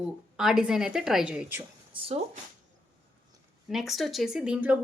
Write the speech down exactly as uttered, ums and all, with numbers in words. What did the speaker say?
ఆ డిజైన్ అయితే ట్రై చేయొచ్చు. సో నెక్స్ట్ వచ్చేసి దీంట్లో.